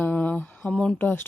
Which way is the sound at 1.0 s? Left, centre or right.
Left.